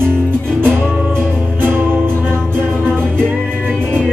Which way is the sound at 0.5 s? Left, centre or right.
Right.